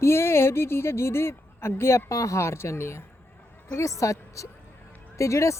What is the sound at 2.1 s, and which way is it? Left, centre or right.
Speech, left.